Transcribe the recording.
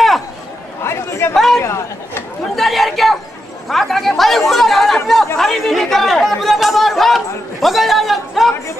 सुंदर यार क्या?